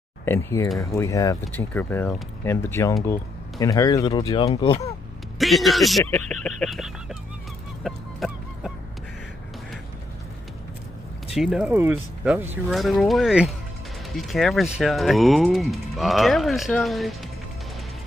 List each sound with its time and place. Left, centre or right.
0.2 s speech: centre
5.4 s speech: centre
7.8 s music: centre
11.3 s speech: centre